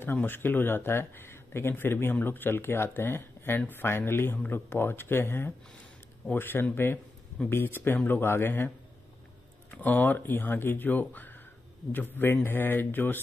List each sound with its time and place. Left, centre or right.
0.0 s speech: left
9.7 s speech: left